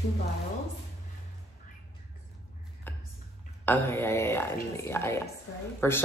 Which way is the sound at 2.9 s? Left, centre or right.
Centre.